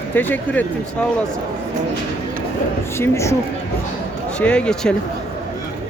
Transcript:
Teşekkür ettim, sağ olasın. Şimdi şu şeye geçelim.